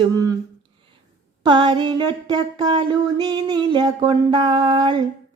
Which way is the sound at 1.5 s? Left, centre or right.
Centre.